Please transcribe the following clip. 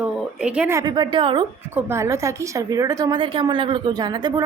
তো again happy birthday Arup, খুব ভালো থাকিস। আর ভিডিওটা তোমাদের কেমন লাগলো কেউ জানাতে ভুলো।